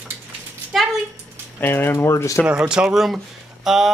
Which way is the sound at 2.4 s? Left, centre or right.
Centre.